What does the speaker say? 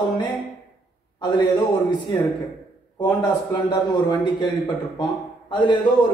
உடனே அதில் ஏதோ ஒரு விஷயம் இருக்குது. ஹோண்டா ஸ்ப்ளெண்டர்னு ஒரு வண்டி கேள்விப்பட்டிருப்போம். அதில் ஏதோ ஒரு